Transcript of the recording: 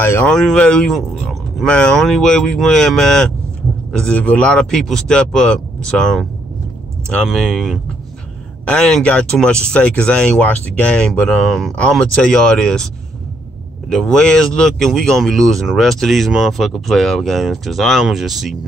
Like, only way we win, man, is if a lot of people step up. So, I mean, I ain't got too much to say because I ain't watched the game, but I'm going to tell y'all this. The way it's looking, we going to be losing the rest of these motherfucking playoff games because I don't just see